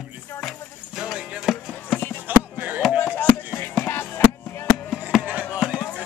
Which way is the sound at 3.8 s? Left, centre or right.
Left.